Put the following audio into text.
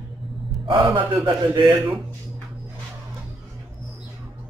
Olha o Matheus defendendo.